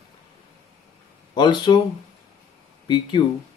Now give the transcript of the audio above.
Also PQ.